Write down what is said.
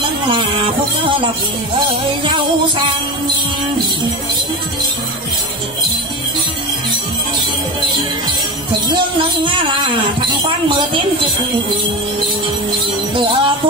Là phúc lộc ơi giàu sang. Thượng lương nâng là thăng quan mưa tiến trực. Đưa.